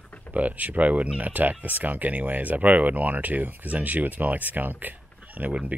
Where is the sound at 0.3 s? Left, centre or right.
Right.